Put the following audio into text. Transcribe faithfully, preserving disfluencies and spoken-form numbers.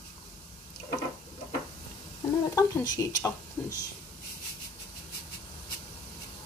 እና በጣም ትንሽ ጨው ትንሽ።